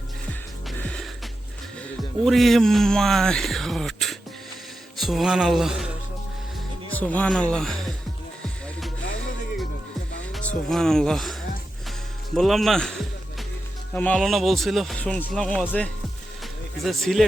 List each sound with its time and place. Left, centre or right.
0.8 s music: centre
2.2 s speech: centre
6.9 s speech: centre
10.3 s speech: centre